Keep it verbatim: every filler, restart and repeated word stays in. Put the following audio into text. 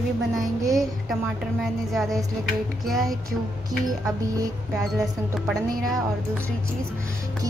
भी बनाएंगे। टमाटर मैंने ज़्यादा इसलिए ग्रेट किया है क्योंकि अभी एक प्याज लहसुन तो पड़ नहीं रहा है, और दूसरी चीज़ कि।